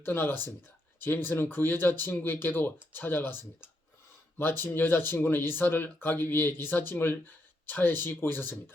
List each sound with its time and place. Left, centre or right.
0.0 s speech: left